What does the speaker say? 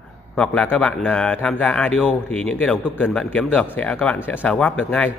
Hoặc là các bạn tham gia IDO thì những cái đồng token bạn kiếm được các bạn sẽ swap được ngay.